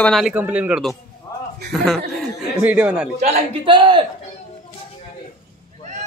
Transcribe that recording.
बना ली, कंप्लेन कर दो। वीडियो बना ली। चल अंकित।